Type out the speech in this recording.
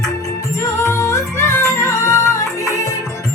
জ্যোৎস্না রাতে।